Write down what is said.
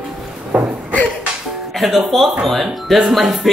And the fourth one, does my